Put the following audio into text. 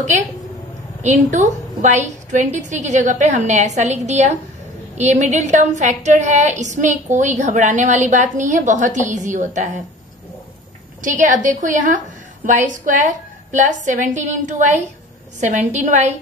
Okay, into y 23 की जगह पे हमने ऐसा लिख दिया। ये middle term factor है, इसमें कोई घबराने वाली बात नहीं है, बहुत ही इजी होता है। ठीक है, अब देखो यहाँ y square plus 17 into y 17y।